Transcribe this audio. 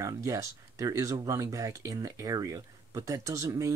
Yes, there is a running back in the area, but that doesn't mean